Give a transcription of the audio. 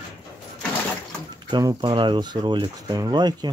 Кому понравился ролик, ставим лайки.